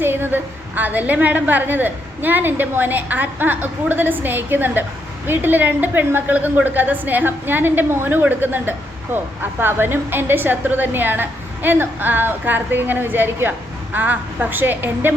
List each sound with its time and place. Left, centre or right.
0.0 s a woman's voice: right